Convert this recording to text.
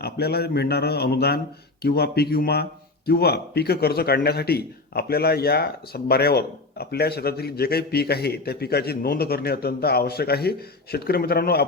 आपल्याला मिळणारं अनुदान किंवा पीक विमा किंवा पीक कर्ज काढण्यासाठी आपल्याला या सातबाऱ्यावर आपल्या शेतातील जे काही पीक आहे त्या पिकाची नोंद करणे अत्यंत आवश्यक आहे. शेतकरी मित्रांनो.